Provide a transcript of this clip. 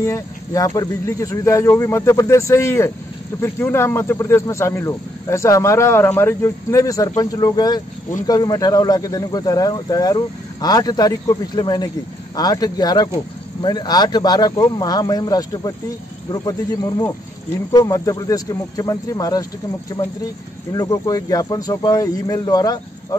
है। यहाँ पर बिजली की सुविधा है जो भी मध्य प्रदेश से ही है, तो फिर क्यों ना हम मध्य प्रदेश में शामिल हो। ऐसा हमारा और हमारे जो इतने भी सरपंच लोग हैं उनका भी मैं ठहराव ला के देने को तैयार हूँ। 8 तारीख को पिछले महीने की 8/11 को मैंने 8/12 को महामहिम राष्ट्रपति द्रौपदी जी मुर्मू इनको मध्य प्रदेश के मुख्यमंत्री, महाराष्ट्र के मुख्यमंत्री, इन लोगों को एक ज्ञापन सौंपा है ईमेल द्वारा। और।